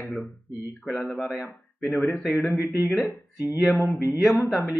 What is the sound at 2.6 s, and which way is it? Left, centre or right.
Speech, left.